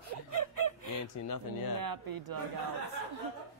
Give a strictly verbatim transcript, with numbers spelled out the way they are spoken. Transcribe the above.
You ain't seen nothing yet. Nappy dugouts.